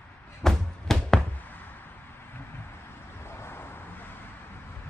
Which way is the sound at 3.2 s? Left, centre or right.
Left.